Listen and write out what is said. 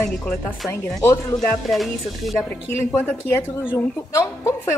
Coletar sangue, né? Outro lugar pra isso, outro lugar pra aquilo, enquanto aqui é tudo junto. Então, como foi